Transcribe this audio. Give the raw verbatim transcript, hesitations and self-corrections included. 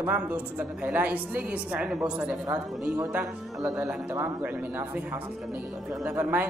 तमाम दोस्तों तक फैलाएं, इसलिए कि इसका इल्म बहुत सारे अफराद को नहीं होता। अल्लाह ताला हम तमाम को इल्म नाफ़े हासिल करने की तौफ़ीक़ अता फरमाए।